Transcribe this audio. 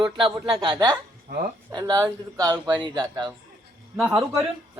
રોટલા બોટલા ખાધા હા. અને લાવવાનું કીધું કાળું પાણી જાતા આવું. ના, સારું કર્યું ને.